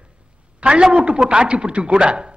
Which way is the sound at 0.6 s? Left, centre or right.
Right.